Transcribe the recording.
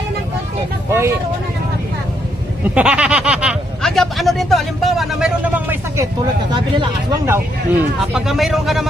Oy. Agap, ano din to, halimbawa na mayroon namang may sakit, tulad ka sabi nila, aswang daw. Pagka mayroon ka naman